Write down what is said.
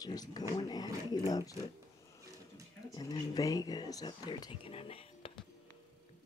Just going at it. He loves it. And then Vega is up there taking a nap.